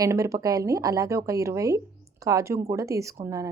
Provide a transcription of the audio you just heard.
ఎండుమిరపకాయలని, అలాగే ఒక 20 కాజును కూడా తీసుకున్నాను.